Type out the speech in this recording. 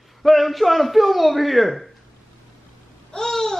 Hey, I'm trying to film over here.